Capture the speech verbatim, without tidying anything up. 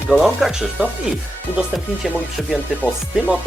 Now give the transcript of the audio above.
Golonka Krzysztof I. Udostępnijcie mój przypięty post z tym oto.